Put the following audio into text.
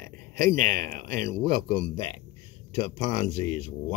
Hey now, and welcome back to Ponzie's